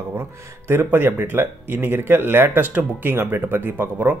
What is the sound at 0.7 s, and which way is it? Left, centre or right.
Speech, right.